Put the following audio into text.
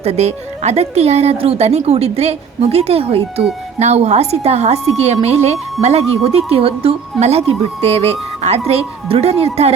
ಅದಕ್ಕೆ ಯಾರಾದರೂ ದನಿಗೂಡಿದ್ರೆ ಮುಗಿದೇ ಹೋಯಿತು. ನಾವು ಹಾಸಿದ ಹಾಸಿಗೆಯ ಮೇಲೆ ಮಲಗಿ ಹೊದಿಕೆ ಹೊದ್ದು ಮಲಗಿ ಬಿಡ್ತೇವೆ. ಆದರೆ ದೃಢ ನಿರ್ಧಾರ.